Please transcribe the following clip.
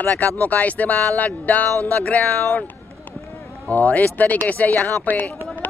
कदमों का इस्तेमाल down the ground और इस तरीके से यहाँ पे।